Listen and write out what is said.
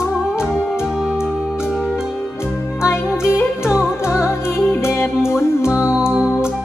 Anh viết câu thơ ý đẹp muôn màu.